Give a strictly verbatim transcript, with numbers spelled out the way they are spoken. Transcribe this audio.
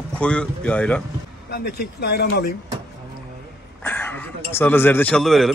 Koyu bir ayran. Ben de kekikli ayran alayım. Sana da zerdeçallı verelim.